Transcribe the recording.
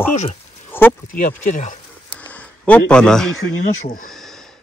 Тоже? Хоп. Я потерял. Опа-на. Я еще не нашел.